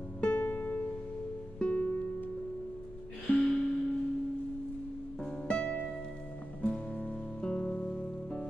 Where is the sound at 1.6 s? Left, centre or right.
Left.